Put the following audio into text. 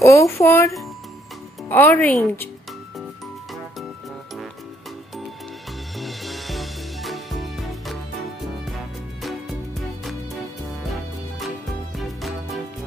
O for orange.